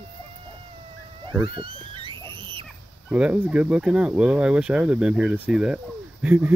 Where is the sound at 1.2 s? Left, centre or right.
Centre.